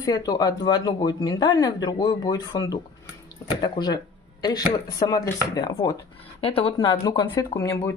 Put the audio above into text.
Конфету, а в одну будет миндальная, в другую будет фундук. Вот я так уже решила сама для себя. Вот. Это вот на одну конфетку мне будет.